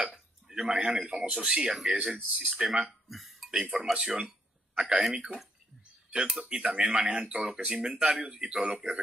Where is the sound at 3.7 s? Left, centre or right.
Centre.